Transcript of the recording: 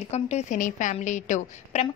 Welcome to cine family 2. ప్రముఖ